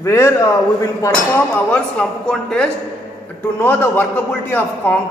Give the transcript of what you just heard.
Where we will perform our slump cone test to know the workability of concrete.